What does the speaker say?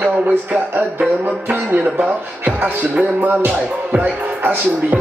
Always got a damn opinion about how I should live my life. Like I shouldn't be.